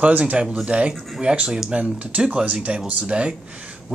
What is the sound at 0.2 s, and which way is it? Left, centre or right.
Speech, right.